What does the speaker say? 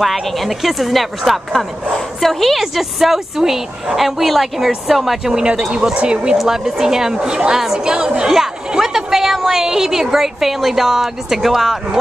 Wagging, and the kisses never stop coming. So he is just so sweet, and we like him here so much, and we know that you will too. We'd love to see him. He wants to go, though. Yeah, with the family. He'd be a great family dog just to go out and